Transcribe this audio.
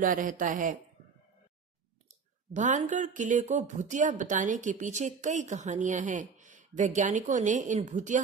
रहता है। भानगढ़ किले को भूतिया बताने के पीछे कई कहानियां हैं। वैज्ञानिकों ने इन भूतिया